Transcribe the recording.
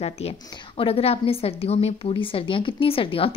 जाती है। और अगर आपने सर्दियों में पूरी सर्दियाँ, कितनी सर्दियाँ होती।